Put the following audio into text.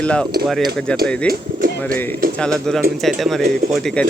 జిల్లా వారి యొక్క జత ఇది. మరి చాలా దూరం నుంచి అయితే మరి పోటీకి అయితే.